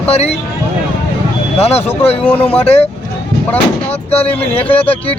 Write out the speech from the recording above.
મારી નાના છોકરો યુવાનો માટે પણ અમે તાત્કાલિક અમે નીકળ્યા હતા કીટ.